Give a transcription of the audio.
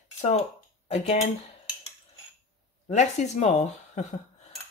So again, less is more.